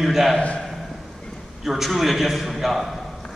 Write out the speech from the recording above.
Your dad, you are truly a gift from God.